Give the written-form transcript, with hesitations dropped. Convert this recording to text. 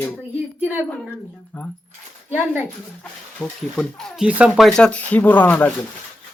ही ती नाही भरून आणलं. हा? ती आणलाय की भरून. ओके, पण ती संपायच्यात ही भरून आणावं लागेल.